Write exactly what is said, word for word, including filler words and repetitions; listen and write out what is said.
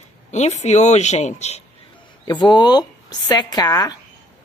Enfiou, gente. Eu vou secar.